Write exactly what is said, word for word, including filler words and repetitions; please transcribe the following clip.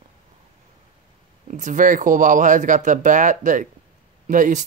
It's a very cool bobblehead. It's got the bat that, that you